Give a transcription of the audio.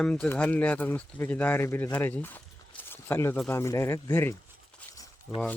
आमचं झालेलं आहे आता मस्तपैकी दारे बिरे धरायची. चाललो होतो आता आम्ही डायरेक्ट घरी. वा.